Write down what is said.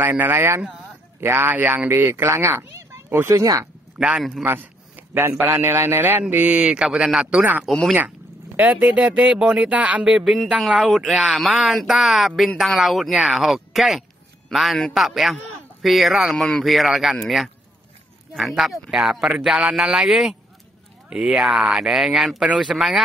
Nelayan ya yang di Kelanga khususnya dan para nelayan-nelayan di Kabupaten Natuna umumnya. Detik-detik Bonita ambil bintang laut ya, mantap bintang lautnya. Oke, mantap ya, viral memviralkan ya, mantap ya. Perjalanan lagi, iya, dengan penuh semangat.